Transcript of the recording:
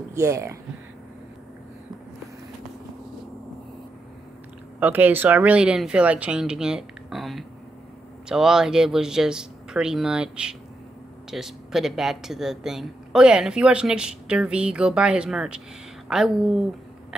Yeah. Okay, so I really didn't feel like changing it. So all I did was just pretty much just put it back to the thing. Oh yeah, and if you watch Nickster V, go buy his merch. I will.